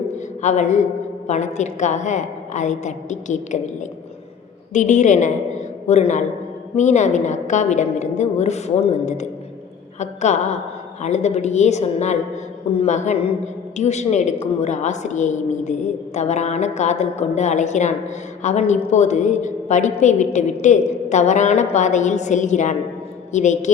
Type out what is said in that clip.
அவள் பணத்திற்காக அதை தட்டி கேட்கவில்லை. திடீரென ஒரு நாள் மீனாவின் அக்காவிடமிருந்து ஒரு ஃபோன் வந்தது. அக்கா அழுதபடியே சொன்னாள், உன் மகன் டியூஷன் எடுக்கும் ஒரு ஆசிரியை மீது தவறான காதல் கொண்டு அலைகிறான். அவன் இப்போது படிப்பை விட்டுவிட்டு தவறான பாதையில் செல்கிறான். இதை.